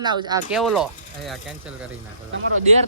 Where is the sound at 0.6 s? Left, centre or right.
Centre.